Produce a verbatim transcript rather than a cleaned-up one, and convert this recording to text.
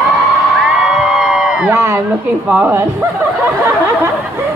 Yeah, I'm looking forward.